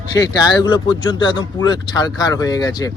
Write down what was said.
সেই টায়ারগুলো পর্যন্ত একদম পুরো ছারখার হয়ে গেছে।